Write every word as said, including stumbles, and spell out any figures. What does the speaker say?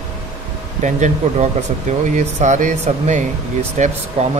Tangent को draw कर सकते हो। ये सारे सब में ये स्टेप्स कॉमन।